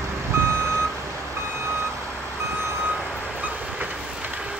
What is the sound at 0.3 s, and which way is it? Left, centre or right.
Reversing beeps, right.